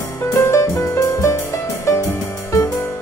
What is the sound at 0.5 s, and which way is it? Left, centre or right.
Music, left.